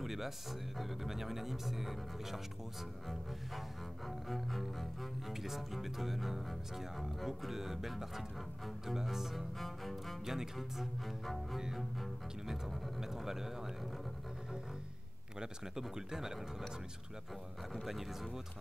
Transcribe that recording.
Nous, les basses, de manière unanime, c'est Richard Strauss et puis les symphonies de Beethoven, parce qu'il y a beaucoup de belles parties de basses bien écrites et qui nous mettent en valeur. Et voilà, parce qu'on n'a pas beaucoup le thème à la contrebasse, on est surtout là pour accompagner les autres.